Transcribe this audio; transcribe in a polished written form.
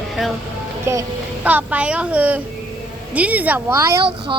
โอเค ต่อไปก็คือ This is a wild card.